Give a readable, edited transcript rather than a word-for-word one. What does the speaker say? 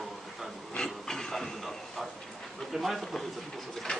Капітальних видатків, так? Ви приймаєте позицію, тому що